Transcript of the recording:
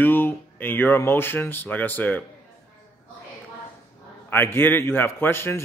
You and your emotions, like I said, I get it. You have questions.